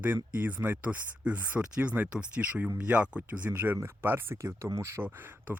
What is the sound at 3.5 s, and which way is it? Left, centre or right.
Speech, right.